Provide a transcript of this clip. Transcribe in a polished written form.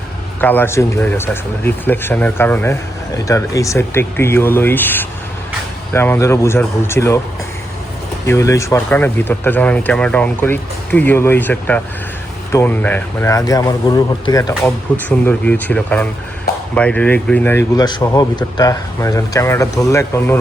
Colour change হয়ে গেছে আসলে রিফ্লেকশনের কারণে। এটার এই সাইডটা একটু ইয়েলোইশ, আমাদেরও বোঝার ভুল ছিল। ইয়েলোইশ হওয়ার কারণে ভিতরটা যখন আমি ক্যামেরাটা অন করি একটু ইয়েলোইশ একটা টোন নেয়। মানে আগে আমার গরুর ঘর থেকে একটা অদ্ভুত সুন্দর ভিউ ছিল, কারণ বাইরের এই গ্রিনারিগুলো সহ ভিতরটা মানে যখন ক্যামেরাটা ধরলে একটা অন্য।